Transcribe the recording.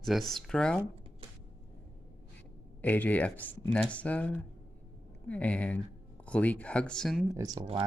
Zestrel, AJ Epenesa, and Khaleke Hudson is the last.